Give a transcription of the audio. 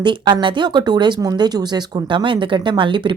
అన్నది ఒక 2 డేస్ ముందే చూసేసుకుంటాము. ఎందుకంటే మళ్ళీ.